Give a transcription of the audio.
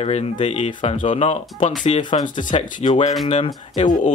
Wearing the earphones or not. Once the earphones detect you're wearing them, it will